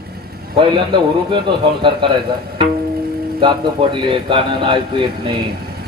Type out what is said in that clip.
पहिल्यांदा हुरूप येतो संसार करायचा. दात पडले, कानानं ऐकू येत नाही.